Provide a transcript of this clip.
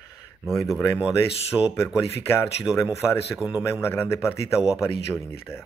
Noi dovremo adesso, per qualificarci, dovremo fare secondo me una grande partita o a Parigi o in Inghilterra.